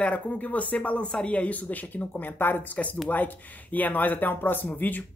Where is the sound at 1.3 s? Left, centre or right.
Left.